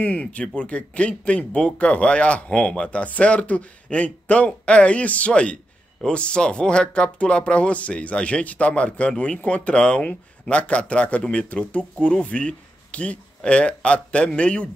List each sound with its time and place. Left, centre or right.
0.0 s a man's voice: left